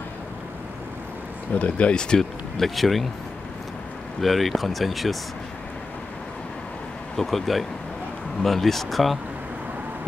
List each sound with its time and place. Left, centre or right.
1.6 s speech: left
2.6 s speech: centre
4.2 s speech: centre
7.2 s speech: centre